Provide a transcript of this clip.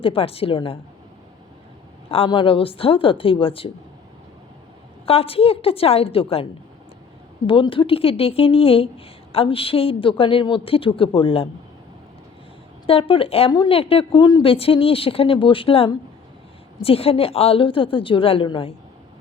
পারছিল না। আমার অবস্থাও তথৈবচ। কাছেই একটা চায়ের দোকান। বন্ধুটিকে ডেকে নিয়ে আমি সেই দোকানের মধ্যে ঢুকে পড়লাম। তারপর এমন একটা কোণ বেছে নিয়ে সেখানে বসলাম যেখানে আলো তত জোরালো নয়।